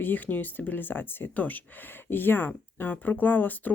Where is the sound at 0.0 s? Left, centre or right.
Left.